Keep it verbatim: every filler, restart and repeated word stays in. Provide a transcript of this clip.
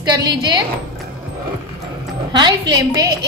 कर लीजिए। High flame पे।